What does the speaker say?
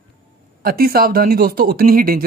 अति सावधानी दोस्तों उतनी ही डेंजरस।